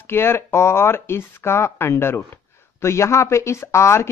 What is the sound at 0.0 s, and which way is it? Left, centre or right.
Speech, left.